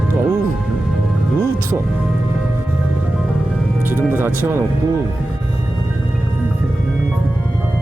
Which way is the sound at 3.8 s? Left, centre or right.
Right.